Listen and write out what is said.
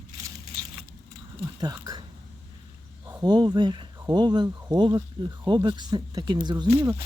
Отак. Ховер, ховел, ховек, хобекс, так і не зрозуміло.